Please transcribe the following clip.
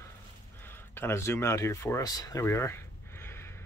Kind of zoom out here for us. There we are.